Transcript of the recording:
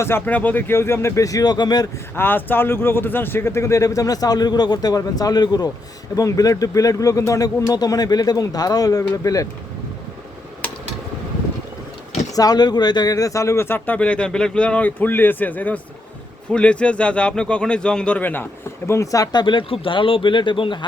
আছে। আপনারা বলতে কেউ যদি আপনি বেশি রকমের চাউলের গুঁড়ো করতে চান, সেক্ষেত্রে কিন্তু এটার ভিতরে আপনার চাউলের গুঁড়ো করতে পারবেন, চাউলের গুঁড়ো। এবং ব্লেডগুলো কিন্তু অনেক উন্নত মানের ব্লেড এবং ধারালো ব্লেড। চাউলের গুঁড়ো, এই দেখেন, এটা চাউলের গুঁড়ো চারটা ব্লেড দেন, ব্লেডগুলো অনেক ফুললি এসেস, এটা ফুল এসেস, যা যা আপনি কখনোই জং ধরবে না। এবং চারটা ব্লেড খুব ধারালো ব্লেড এবং।